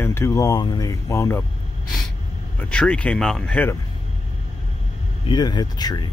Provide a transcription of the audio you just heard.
In too long, and they wound up, a tree came out and hit him. You didn't hit the tree.